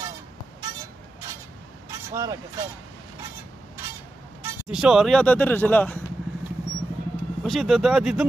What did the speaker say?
بارك صافي. شو الرياضة درجه لا ماشي هذه.